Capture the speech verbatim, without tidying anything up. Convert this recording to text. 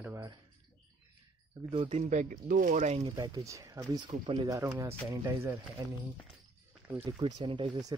बार। अभी दो तीन पैक, दो और आएंगे पैकेज। अभी इसको ऊपर ले जा रहा हूँ, यहाँ सैनिटाइज़र है नहीं तो लिक्विड सैनिटाइज़र से।